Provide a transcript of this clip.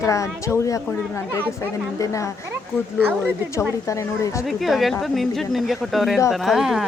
ಚೌರಿ ಹಾಕೊಂಡಿದ್ರು. ನಾನು ರೇಗಿಸ್ತಾ ಇದ್ದೆ, ನಿಂದೇನ ಕೂದಲು ಇದು ಚೌರಿ ತಾನೇ ನೋಡಿ. ಅದಕ್ಕೆ ಇವಾಗ ಹೇಳ್ತಾರೆ, ನಿನ್ ಜುಟ್ಟು ನಿನ್ಗೆ ಕೊಟ್ಟವ್ರೆ ಅಂತನಾ?